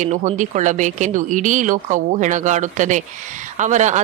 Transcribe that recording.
ಹೊಂದಿಕೊಳ್ಳಬೇಕೆಂದು ಇಡೀ ಲೋಕವು ಹೆಣಗಾಡುತ್ತದೆ. ಅವರ.